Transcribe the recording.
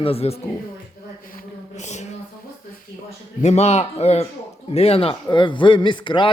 На зв'язку. Григорович, давайте не будемо переходити на особистості. Ваші Нема, тут до чого? Тут Лена, в міськраді.